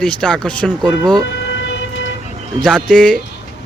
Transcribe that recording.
দৃষ্টি আকর্ষণ করব যাতে।